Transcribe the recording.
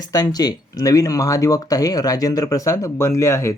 राजस्थानचे नवीन महाधिवक्ता हे राजेंद्र प्रसाद बनले आहेत.